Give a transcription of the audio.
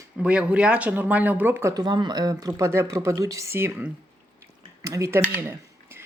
Бо як горяча нормальна обробка, то вам пропадуть всі вітаміни.